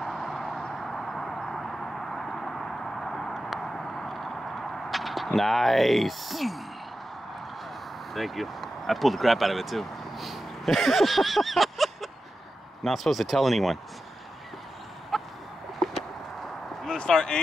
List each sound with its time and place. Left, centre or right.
0.0 s a sound: centre
8.1 s speech: centre
15.1 s chicken: centre
17.0 s speech: centre